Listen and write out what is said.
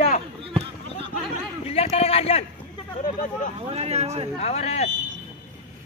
Clear करेगा Aryan. Our है।